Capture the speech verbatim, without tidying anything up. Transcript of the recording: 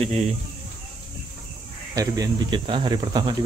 Di Airbnb kita hari pertama di.